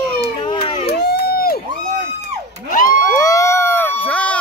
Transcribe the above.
Nice.